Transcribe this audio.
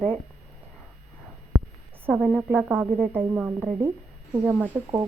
7 o'clock ಆಗಿದೆ time already. ಈಗ ಮಠಕ್ಕೆ.